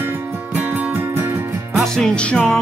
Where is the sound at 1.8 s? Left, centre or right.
Centre.